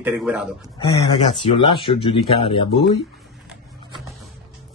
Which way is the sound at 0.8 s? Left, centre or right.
Centre.